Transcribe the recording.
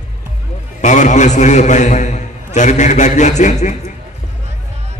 Power play ସରିବା ପାଇଁ 4 minute ବାକି ଅଛି।